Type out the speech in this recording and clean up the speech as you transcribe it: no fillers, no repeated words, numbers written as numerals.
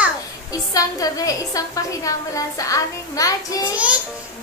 Isang gabi, isang pahinga mula sa aming Magic.